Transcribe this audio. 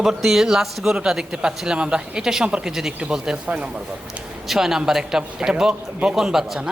পরবর্তী লাস্ট গরুটা দেখতে পাচ্ছিলাম আমরা, এটা সম্পর্কে যদি একটু বলতেন। 6 নম্বর বাচ্চা। 6 নাম্বার একটা, এটা বকন বাচ্চা না?